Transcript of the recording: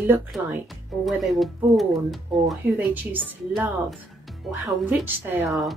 Look like, or where they were born, or who they choose to love, or how rich they are.